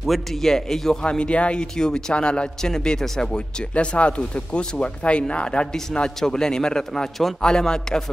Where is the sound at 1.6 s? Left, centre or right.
Centre.